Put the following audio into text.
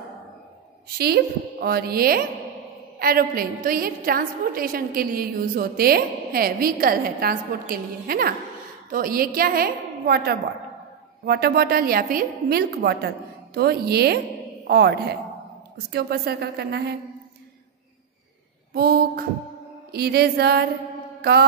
Ship और ये aeroplane. तो ये ट्रांसपोर्टेशन के लिए यूज होते हैं, व्हीकल है ट्रांसपोर्ट के लिए, है ना। तो ये क्या है? वाटर बॉटल या फिर मिल्क बॉटल। तो ये ऑड है, उसके ऊपर सर्कल करना है। Book, eraser, cup.